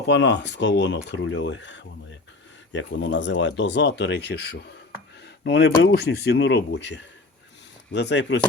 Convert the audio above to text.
Клапана з колонок рульових, воно як воно називає, дозатори чи що. Ну, вони беушні всі, ну робочі. За цей.